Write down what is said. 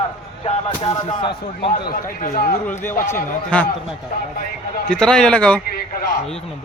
सासवड नंतर काय ते उरुळ देवाची ना, त्यानंतर नाही का? तिथं राहिलेला का हो? एक नंबर.